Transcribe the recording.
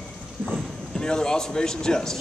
Any other observations? Yes.